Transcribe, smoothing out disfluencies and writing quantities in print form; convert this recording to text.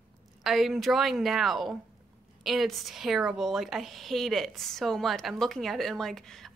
I'm drawing now, and it's terrible. Like, I hate it so much. I'm looking at it and I'm like,